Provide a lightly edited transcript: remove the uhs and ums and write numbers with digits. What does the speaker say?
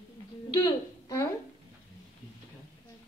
2, 1.